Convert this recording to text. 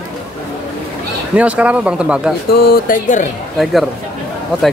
Ini Oscar apa Bang, tembaga? Itu Tiger. Tiger. Oh, Tiger.